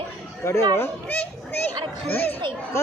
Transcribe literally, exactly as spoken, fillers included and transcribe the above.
गाडी आहे बाळा. अरे खालीच नाही.